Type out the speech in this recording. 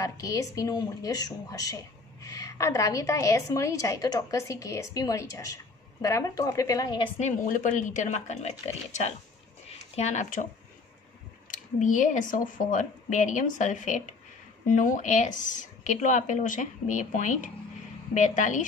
કેએસપીનું મૂલ્ય શું હશે? આ દ્રાવ્યતા એસ મળી જાય તો ચોક્કસથી કેએસપી મળી જશે, બરાબર? તો આપણે પહેલાં એસને મોલ પર લીટરમાં કન્વર્ટ કરીએ. ચાલો, ધ્યાન આપજો. BaSO4 barium sulphate નો એસ કેટલો આપેલો છે? 2.42.